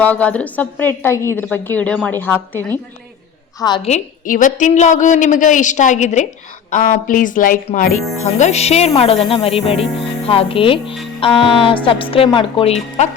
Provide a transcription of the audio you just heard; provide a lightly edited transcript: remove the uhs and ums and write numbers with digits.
ಯಾವಾಗಾದರೂ ಸಪ್ರೇಟಾಗಿ ಇದ್ರ ಬಗ್ಗೆ ವಿಡಿಯೋ ಮಾಡಿ ಹಾಕ್ತೀನಿ. ಹಾಗೆ ಇವತ್ತಿನ ವ್ಲಾಗು ನಿಮಗೆ ಇಷ್ಟ ಆಗಿದ್ರೆ ಪ್ಲೀಸ್ ಲೈಕ್ ಮಾಡಿ, ಹಂಗೆ ಶೇರ್ ಮಾಡೋದನ್ನು ಮರಿಬೇಡಿ. ಹಾಗೆ ಸಬ್ಸ್ಕ್ರೈಬ್ ಮಾಡ್ಕೊಳ್ಳಿ. ಪಕ್ಕ.